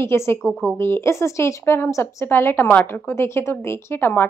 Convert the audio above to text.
तरीके से कुक हो गई है। इस स्टेज पर हम सबसे पहले टमाटर को देखें तो देखिए टमाटर।